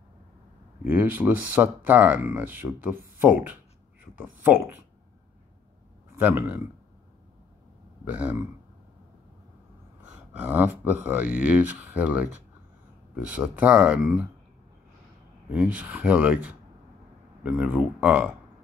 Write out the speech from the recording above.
יש לשטן שותפות, feminine, בהם. ואף בך יש חלק בשטן, יש חלק בנבואה.